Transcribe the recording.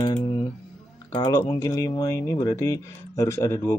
kalau mungkin 5 ini berarti harus ada 20.